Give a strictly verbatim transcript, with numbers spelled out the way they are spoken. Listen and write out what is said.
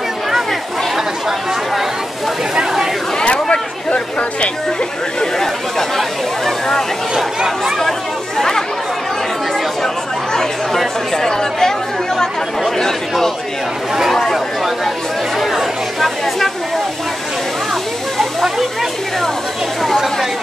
How much time do you still have? That robot just killed a person. It's okay. I want to go over the um, It's not gonna work. I keep messing it up. It's okay.